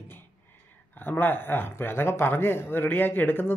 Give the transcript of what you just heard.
നമ്മളെ അതൊക്കെ പറഞ്ഞ് റെഡിയാക്കി എടുക്കുന്നത്.